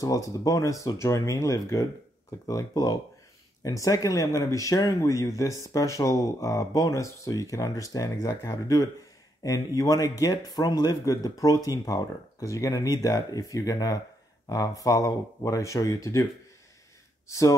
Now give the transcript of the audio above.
Of all, to the bonus, so join me in LiveGood. Click the link below. And secondly, I'm going to be sharing with you this special bonus so you can understand exactly how to do it. And you want to get from LiveGood the protein powder, because you're going to need that if you're going to follow what I show you to do. So